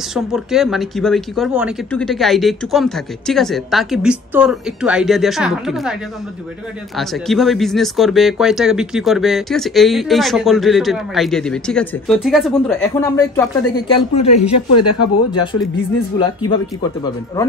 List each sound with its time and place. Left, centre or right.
0.1 s speech: centre
7.0 s speech: centre
14.5 s speech: left
16.2 s speech: centre